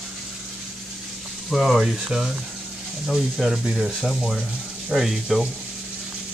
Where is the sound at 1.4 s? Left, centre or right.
Centre.